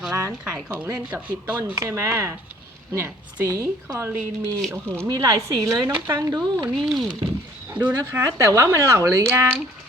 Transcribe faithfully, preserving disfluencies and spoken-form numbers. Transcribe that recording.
ร้านขายของเล่นกับพี่ต้นใช่ไหม เนี่ยสีคลอรีนมีโอ้โหมีหลายสีเลยน้องตังดูนี่ ดูนะคะ แต่ว่ามันเหล่าหรือยัง